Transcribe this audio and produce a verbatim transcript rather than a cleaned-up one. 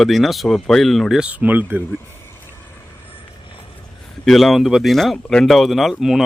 பார்த்தீங்கன்னா புயலினுடைய ஸ்மெல் தெரியுது. இதெல்லாம் வந்து பார்த்திங்கன்னா ரெண்டாவது நாள், மூணாவது.